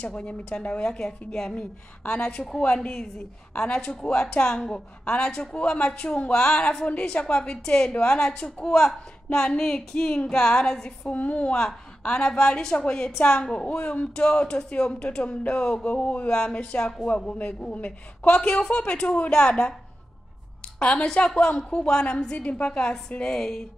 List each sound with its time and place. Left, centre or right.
0.0 s a woman's voice: left
1.5 s a woman's voice: left
11.1 s a woman's voice: left
11.5 s a woman's voice: centre